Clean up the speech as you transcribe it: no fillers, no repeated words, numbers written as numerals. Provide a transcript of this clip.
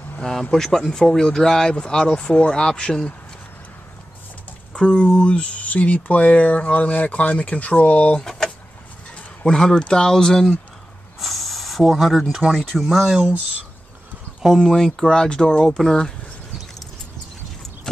Push button four-wheel drive with auto 4 option, cruise, CD player, automatic climate control, 100,422 miles, HomeLink garage door opener.